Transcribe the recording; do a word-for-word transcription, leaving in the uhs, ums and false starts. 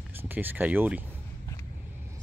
Just in case coyote.